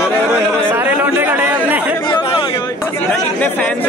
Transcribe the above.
सारे लौंडे खड़े हैं अपने। इतने फैंस।